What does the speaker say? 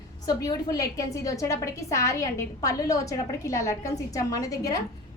So beautiful latkans. ఇది వచ్చేటప్పటికి శారీ అండి. పళ్ళులో వచ్చేటప్పటికి ఇలా లట్కన్స్ ఇచ్చాం మన దగ్గర.